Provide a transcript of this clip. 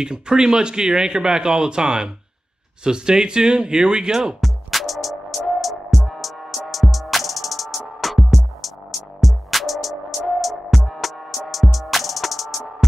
You can pretty much get your anchor back all the time. So stay tuned, here we go.